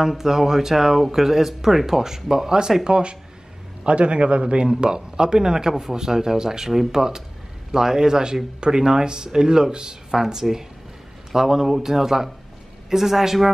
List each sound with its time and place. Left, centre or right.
0.0 s speech: centre
2.8 s a man's voice: right
10.1 s speech: centre